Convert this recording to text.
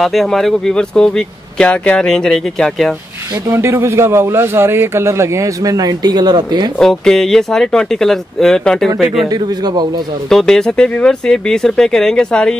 आते हमारे को व्यूवर्स को भी क्या क्या रेंज रहेगी, क्या क्या? ये 20 रुपीज का बाउल है, सारे ये कलर लगे हैं इसमें, 90 कलर आते हैं। ओके, ये सारे 20 कलर 20 रुपए के। 20 रुपीज का बाउल है सारे। तो दे सकते हैं व्यूवर्स, ये 20 रुपए के रहेंगे सारी।